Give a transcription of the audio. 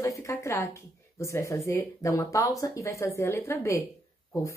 Vai ficar craque. Você vai fazer, dar uma pausa e vai fazer a letra B.